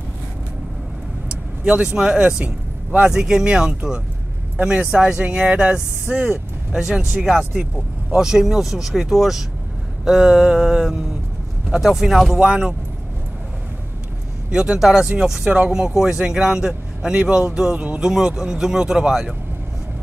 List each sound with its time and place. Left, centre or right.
1.3 s speech: centre
3.1 s speech: centre; by 6.2 s right
6.7 s speech: centre
12.4 s speech: centre
14.5 s speech: centre
14.8 s speech: centre
15.0 s speech: centre